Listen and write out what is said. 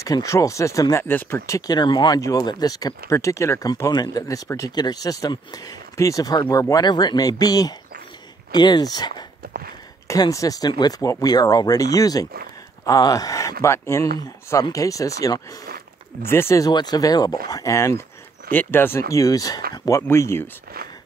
Control system, that this particular module, that this particular component, that this particular system, piece of hardware, whatever it may be, is consistent with what we are already using. But in some cases, you know, this is what's available and it doesn't use what we use.